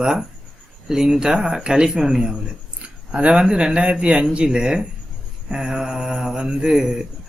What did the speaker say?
Linda கலிஃபோர்னியாவில். அதை வந்து 2005 வந்து.